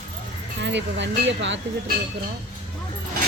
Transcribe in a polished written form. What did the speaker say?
நாங்கள் இப்போ வண்டியை பார்த்துக்கிட்டு இருக்கிறோம்.